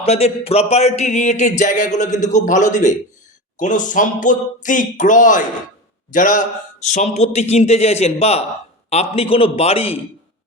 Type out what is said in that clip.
আপনাদের property related জায়গাগুলো কিন্তু খুব ভালো দিবে। কোনো সম্পত্তি ক্রয়, যারা সম্পত্তি কিনতে চাইছেন বা আপনি কোনো বাড়ি।